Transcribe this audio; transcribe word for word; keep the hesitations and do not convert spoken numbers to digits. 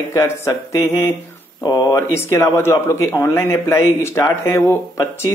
कर सकते हैं। और इसके अलावा जो आप लोग के online apply start है वो पच्चीस।